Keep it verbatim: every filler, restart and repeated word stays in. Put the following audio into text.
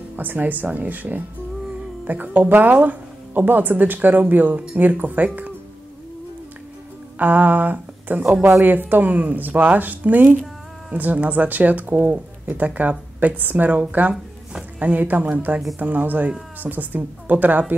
Asi najsilnejšie. Tak obal, obal CDčka robil Mirko Fek. A ten obal je v tom zvláštny, že na začiatku je taká päťsmerovka a nie je tam len tak, je tam naozaj, som sa s tým potrápila.